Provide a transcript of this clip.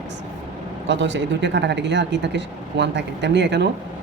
কত হয়েছে? এই দুইটা কাটাকাটি গেলে আর কি থাকে? ওয়ান থাকে। তেমনি এখানেও।